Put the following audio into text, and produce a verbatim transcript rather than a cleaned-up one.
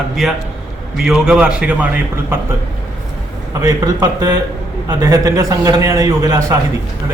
ആദ്യ വിയോഗ വാർഷികമാണ് ഏപ്രിൽ പത്ത്. അപ്പോൾ ഏപ്രിൽ പത്ത് അദ്ദേഹത്തിന്റെ സംഘടനയാണ് യുവകലാസാഹിതി.